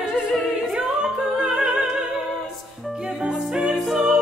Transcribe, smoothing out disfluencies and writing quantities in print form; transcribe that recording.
Your grace, give us peace.